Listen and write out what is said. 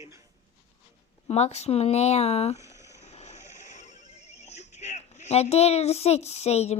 Max mı ne ya? Ya Daryl'ı seçseydim.